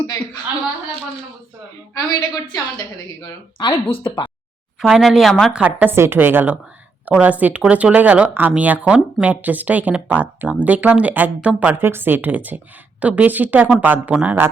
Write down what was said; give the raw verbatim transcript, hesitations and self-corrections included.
আমি এটা করছি, আমার দেখা দেখি করো। আরে বুঝতে পার। ফাইনালি আমার খাটটা সেট হয়ে গেল। ওরা সেট করে চলে গেল। আমি এখন ম্যাট্রেসটা এখানে পাতলাম, দেখলাম যে একদম পারফেক্ট সেট হয়েছে। তো বেডশিটটা এখন পাতবো না, রাত।